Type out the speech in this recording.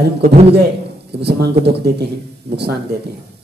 को भूल गए कि मुसलमान को दुख देते हैं, नुकसान देते हैं।